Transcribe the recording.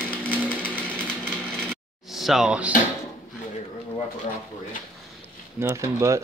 Sauce. Here, we're gonna wipe it off for you. Nothing but.